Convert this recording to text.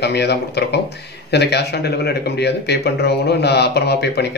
கம்மியாக தான் கொடுத்துருக்கோம். இதில் cash on delivery எடுக்க முடியாது. பே பண்ணுறவங்களும் நான் அப்புறமா பே பண்ணிக்கிறேன்.